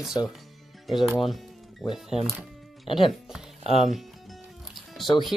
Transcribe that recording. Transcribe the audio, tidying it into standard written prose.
So here's everyone with him and him. So